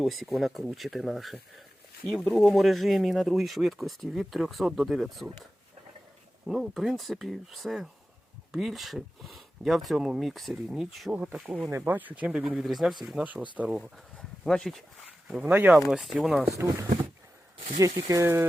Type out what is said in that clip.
Колесико накручити наше. І в другому режимі на другій швидкості від 300 до 900. Ну, в принципі, все. Більше я в цьому міксері нічого такого не бачу, чим би він відрізнявся від нашого старого. Значить, в наявності у нас тут є тільки.